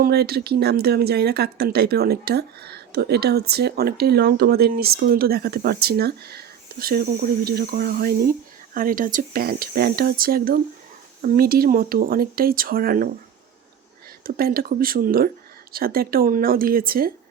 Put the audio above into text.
তোমরা এটার কি নাম দেবে আমি জানি না, কাপ্তান টাইপের অনেকটা। তো এটা হচ্ছে অনেকটাই লং, তোমাদের নিচ পর্যন্ত দেখাতে পারছি না, তো সেরকম করে ভিডিওটা করা হয়নি। আর এটা হচ্ছে প্যান্ট, প্যান্টটা হচ্ছে একদম মিডির মতো, অনেকটাই ছড়ানো। তো প্যান্টটা খুবই সুন্দর, সাথে একটা ওড়নাও দিয়েছে।